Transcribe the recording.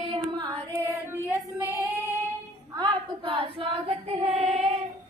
हमारे RBS में आपका स्वागत है।